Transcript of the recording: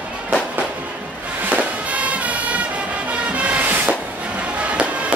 (no speech)